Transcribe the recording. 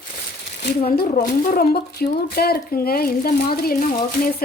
இது வந்து ரொம்ப ரொம்ப க்யூட்டாக இருக்குங்க. இந்த மாதிரி எல்லாம் ஆர்கனைசர்.